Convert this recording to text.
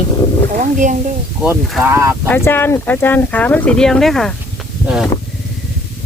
ระวังเดียงเด้อ ก้นขากัน อาจารย์ อาจารย์ขามันสีเดียงได้อค่ะ เออ